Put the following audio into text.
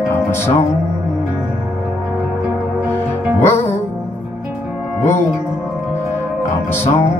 I'm a song. Whoa, whoa, I'm a song.